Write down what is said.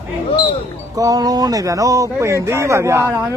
ကောင်းလုံးနေဗျာနော်ပိန်သေးပါဗျာ။